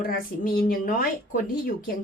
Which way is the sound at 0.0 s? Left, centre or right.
Left.